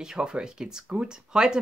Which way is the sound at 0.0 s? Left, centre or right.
Centre.